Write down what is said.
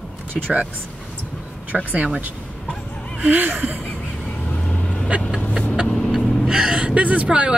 Two trucks. Truck sandwich. This is probably why